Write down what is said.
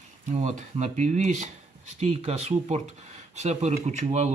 От, напіввісь, стійка, супорт, все перекочувало.